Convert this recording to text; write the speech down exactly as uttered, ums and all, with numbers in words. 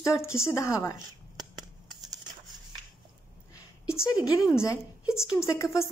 Dört kişi daha var. İçeri girince hiç kimse kafasını